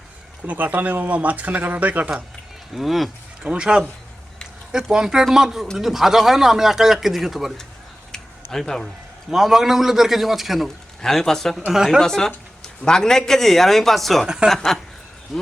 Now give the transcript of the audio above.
কোনো কাটা নেই মামা, মাঝখানে কাটাটাই কাটা। কেমন স্বাদ! এই পমফ্রেট মাছ যদি ভাজা হয় না, আমি একাই 1 কেজি খেতে পারি। আমি পারবো না। মা বাগনা মিলে 1.5 কেজি মাছ খেয়ে নেবো। হ্যাঁ, আমি 500, আমি 500। ভাগ্নে 1 কেজি আর আমি 500।